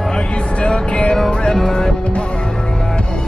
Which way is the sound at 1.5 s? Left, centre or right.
Centre.